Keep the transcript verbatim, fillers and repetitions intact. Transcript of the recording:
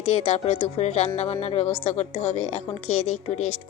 দিয়ে তারপরে দুপুরে রান্নাবান্নার ব্যবস্থা করতে হবে। এখন খেয়ে দিয়ে একটু রেস্ট।